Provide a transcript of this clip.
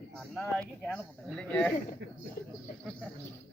அண்ணனாகி கேன போட்டேன். இல்லைங்க.